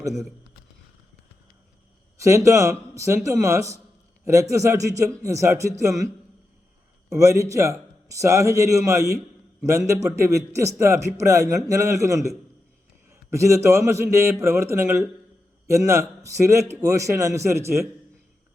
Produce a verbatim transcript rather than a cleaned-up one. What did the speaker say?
Saint തോ saint Thomas രക്തസാക്ഷിത്വം സാക്ഷിത്വം വരിച്ച സാഹചര്യവുമായി ബന്ധപ്പെട്ട് വ്യത്യസ്ത അഭിപ്രായങ്ങൾ നിലനിൽക്കുന്നുണ്ട്. വിശുദ്ധ തോമസിന്റെ പ്രവർത്തനങ്ങൾ എന്ന സിറിയക് വേർഷൻ അനുസരിച്ച്.